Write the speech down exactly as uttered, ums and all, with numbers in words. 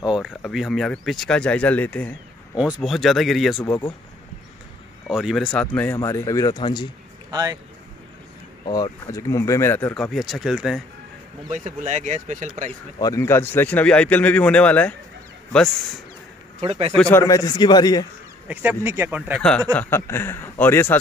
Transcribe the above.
और अभी हम यहाँ पे पिच का जायज़ा लेते हैं। ओस बहुत ज़्यादा गिरी है सुबह को। और ये मेरे साथ में है हमारे रवि रौथान जी। हाय। और जो कि मुंबई में रहते हैं और काफ़ी अच्छा खेलते हैं। मुंबई से बुलाया गया है स्पेशल प्राइस में। और इनका सिलेक्शन अभी I P L में भी होने वाला है। बस थोड़े पैसे कुछ और मैचेस की बारी है। एक्सेप्ट नहीं किया कॉन्ट्रैक्ट। और ये साथ।